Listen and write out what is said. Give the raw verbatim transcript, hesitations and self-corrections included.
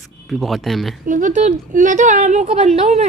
भी बहुत है हमें। मेरे को तो मैं तो एमओ का बंदा हूँ मैं।